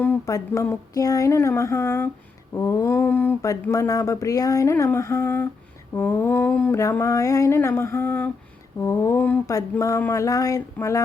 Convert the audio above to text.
పద్మముఖ్యాయ నమః. ఓం పద్మనాభప్రియాయ నమః. ఓం రమాయ నమః. ఓం పద్మమలాయ.